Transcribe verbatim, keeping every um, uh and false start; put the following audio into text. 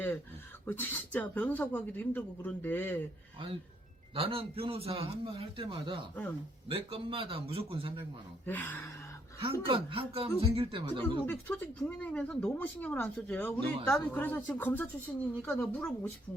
그 진짜 변호사 구하기도 힘들고 그런데. 아니 나는 변호사 한 명 할 때마다 응. 매 건마다 무조건 삼백만 원. 한 건, 한 건 생길 때마다 무조건. 근데 우리 솔직히 국민의힘에서 너무 신경을 안 써줘요. 우리 너무 안 써. 나는 그래서 지금 검사 출신이니까 내가 물어보고 싶은.